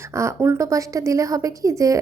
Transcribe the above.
উল্টো পাশটা দিলে হবে কি যে